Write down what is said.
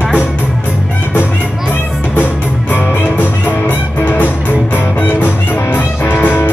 (no speech)